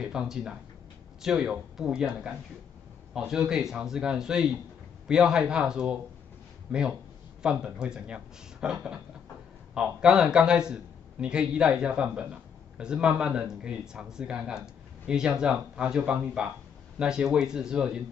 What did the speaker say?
以放进来，就有不一样的感觉。哦，就是可以尝试看，所以不要害怕说没有范本会怎样。好，当然刚开始你可以依赖一下范本啦，可是慢慢的你可以尝试看看，因为像这样，它就帮你把那些位置是不是已经。